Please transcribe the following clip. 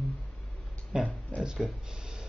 Yeah, that's good.